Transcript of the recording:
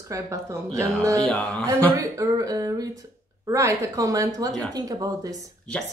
Subscribe button and write a comment what you think about this.